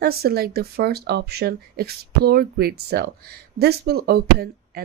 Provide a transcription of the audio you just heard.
And select the first option, Explore Grid Cell. This will open an